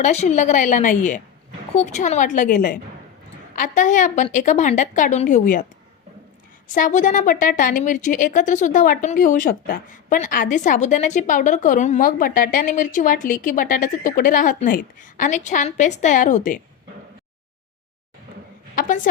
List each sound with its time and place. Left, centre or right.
0.0 s speech: left
6.7 s speech: left